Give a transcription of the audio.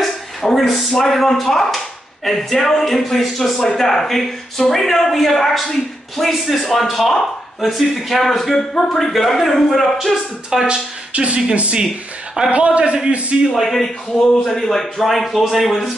And we're gonna slide it on top and down in place just like that, okay? So right now we have actually placed this on top. Let's see if the camera's good. We're pretty good. I'm gonna move it up just a touch, just so you can see. I apologize if you see like any clothes, any like drying clothes anywhere. This